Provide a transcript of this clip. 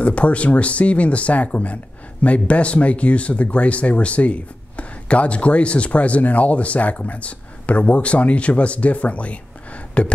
The person receiving the sacrament may best make use of the grace they receive. God's grace is present in all the sacraments, but it works on each of us differently,